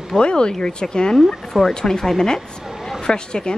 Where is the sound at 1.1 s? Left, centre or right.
Centre.